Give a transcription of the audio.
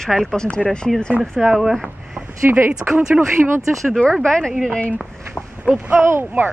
Waarschijnlijk pas in 2024 trouwen. Dus wie weet komt er nog iemand tussendoor. Bijna iedereen op. Oh, maar.